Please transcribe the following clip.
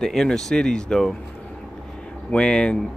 The inner cities, though, when